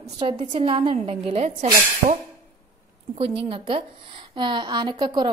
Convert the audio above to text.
ശ്രദ്ധിച്ചില്ല എന്നുണ്ടെങ്കിൽ ചിലപ്പോൾ കുഞ്ഞുങ്ങൾക്ക് അനക്കക്കുറവ്.